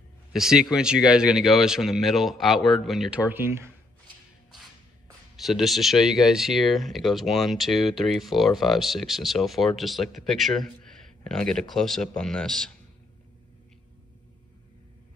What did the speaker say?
The sequence you guys are going to go is from the middle outward when you're torquing. So just to show you guys here, it goes 1, 2, 3, 4, 5, 6, and so forth, just like the picture. And I'll get a close-up on this.